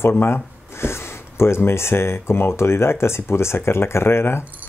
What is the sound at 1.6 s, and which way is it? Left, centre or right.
Speech, left.